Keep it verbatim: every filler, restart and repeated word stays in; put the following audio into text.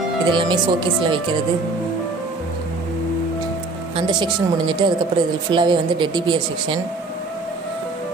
இது எல்லாமே ஷோகேஸில் வைக்கிறது. அந்த செக்ஷன் முடிஞ்சிட்டு அதுக்கப்புறம் இதில் ஃபுல்லாகவே வந்து Teddy bear section.